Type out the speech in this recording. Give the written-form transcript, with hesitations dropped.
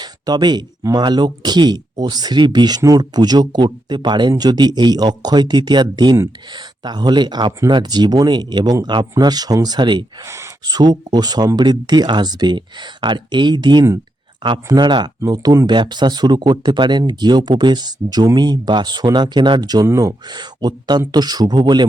তবে মা লক্ষ্মী ও শ্রী বিষ্ণুর পুজো করতে পারেন যদি এই অক্ষয় তৃতীয়ার দিন, তাহলে আপনার জীবনে এবং আপনার সংসারে সুখ ও সমৃদ্ধি আসবে। আর এই দিন আপনারা নতুন ব্যবসা শুরু করতে পারেন, গৃহপ্রবেশ, জমি বা সোনা কেনার জন্য অত্যন্ত শুভ বলে।